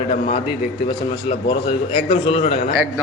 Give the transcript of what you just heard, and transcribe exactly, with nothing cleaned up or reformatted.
এটা মাদি দেখতে পাচ্ছেন মাশাআল্লাহ, বড় সাইজ, একদম ষোলোশো টাকা না? একদম।